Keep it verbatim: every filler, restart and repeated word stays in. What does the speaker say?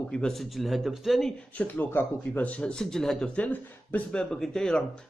كيف سجل الهدف الثاني، شفت لوكاكو كيف سجل الهدف الثالث. بسببك انت راه.